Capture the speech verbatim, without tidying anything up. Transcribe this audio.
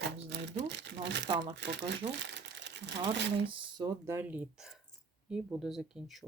Там знайду, наостанок покажу гарний содаліт. І буду закінчувати.